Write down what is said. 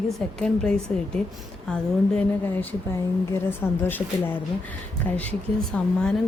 Second prize കിട്ടി. അതുകൊണ്ട് തന്നെ കൈഷി ഭയങ്കര സന്തോഷത്തിലായിരുന്നു. കൈഷിക്ക് സമ്മാനം.